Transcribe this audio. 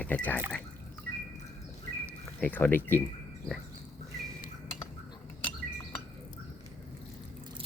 กระจายไป ให้เขาได้กินนะ